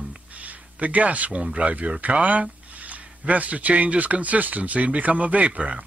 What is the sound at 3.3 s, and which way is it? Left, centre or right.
Speech, right.